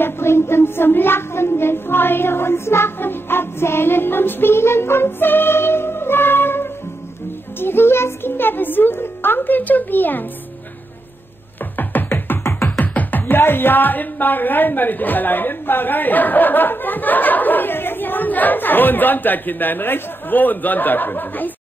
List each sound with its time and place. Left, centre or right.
0.0 s speech: left
11.7 s music: left
12.7 s speech: left